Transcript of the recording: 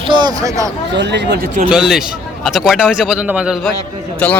40 বলছে, 40। 40। আচ্ছা, কয়টা হয়েছে পর্যন্ত মাজারুল ভাই? চলো।